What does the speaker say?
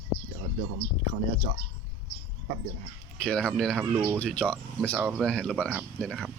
เดี๋ยวผมขออนุญาตเจาะ แป๊บเดียวนะครับโอเคนะครับนี่นะครับรูที่เจาะไม่ทราบว่าเพื่อนเห็นหรือเปล่านะครับนี่นะครับ